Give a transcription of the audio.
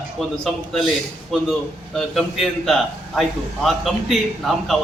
ಒಂದು ಸಮ್ಮುಖದಲ್ಲಿ ಒಂದು ಕಮಿಟಿ ಅಂತ ಆಯಿತು. ಆ ಕಮಿಟಿ ನಾಮಕ.